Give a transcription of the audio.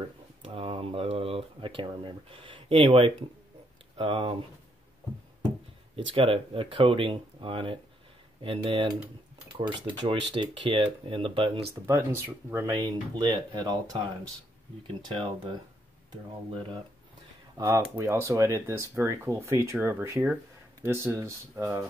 I can't remember. Anyway, it's got a coating on it, and then of course the joystick kit and the buttons. The buttons remain lit at all times. You can tell they're all lit up. We also added this very cool feature over here. This is